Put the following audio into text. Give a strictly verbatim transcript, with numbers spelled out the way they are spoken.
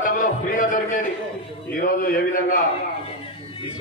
గతంలో ఫ్రీగా దొరికేది ఈ రోజు ఏ విధంగా.